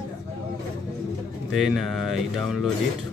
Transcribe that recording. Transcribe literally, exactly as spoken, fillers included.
Then uh, you download it.